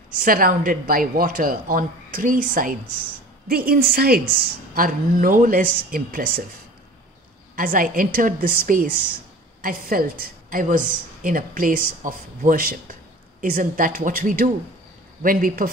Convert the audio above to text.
Surrounded by water on three sides. The insides are no less impressive. As I entered the space, I felt I was in a place of worship. Isn't that what we do when we perform?